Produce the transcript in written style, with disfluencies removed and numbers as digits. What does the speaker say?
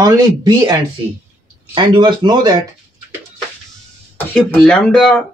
Only B and C. And you must know that if lambda